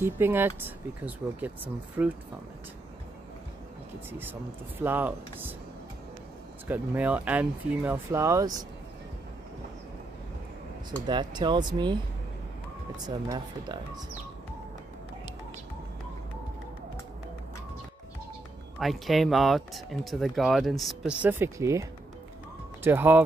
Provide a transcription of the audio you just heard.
Keeping it because we'll get some fruit from it. You can see some of the flowers. It's got male and female flowers. So that tells me it's a hermaphrodite. I came out into the garden specifically to harvest.